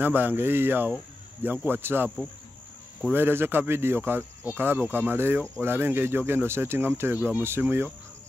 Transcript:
Namba yange yiiyo awo, jangu ku WhatsApp kuweereze ka vidiyo okalabe okamaleyo, olabe engeri gy'ogenda osettingamu Telegram mu ssimu yo.